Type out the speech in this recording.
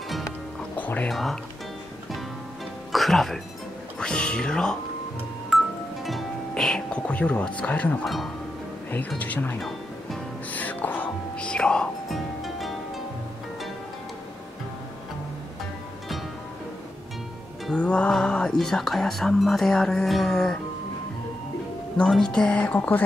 これはクラブ。広っ。ここ夜は使えるのかな。営業中じゃないな。すごい広っ。うわー、居酒屋さんまである。飲みてー、ここで。